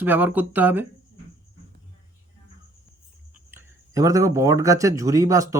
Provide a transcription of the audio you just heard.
ব্যবহার করতে হবে। এবার দেখো, বট গাছের ঝুড়ি বা।